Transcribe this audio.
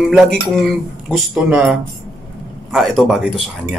Lagi kong gusto na, ito bagay ito sa kanya.